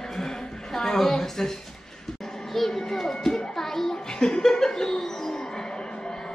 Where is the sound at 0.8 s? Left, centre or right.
Centre.